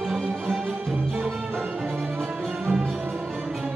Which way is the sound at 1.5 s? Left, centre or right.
Right.